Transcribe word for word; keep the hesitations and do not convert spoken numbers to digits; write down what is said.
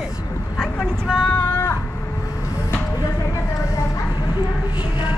はい、こんにちは。ご乗車ありがとうございます。